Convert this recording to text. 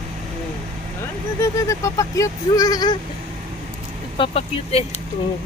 Oh. Ah, nagpapakyut. Nagpapakyut eh. Oh.